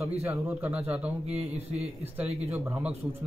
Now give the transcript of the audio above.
सभी से अनुरोध करना चाहता हूं कि इस तरह की जो भ्रामक सूचना।